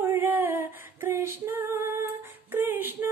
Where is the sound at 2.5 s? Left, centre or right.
Right.